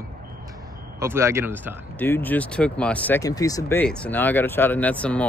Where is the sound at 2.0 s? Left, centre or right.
Centre.